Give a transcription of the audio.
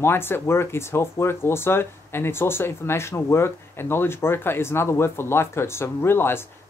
Mindset work is health work also, and it's also informational work, and knowledge broker is another word for life coach. So realize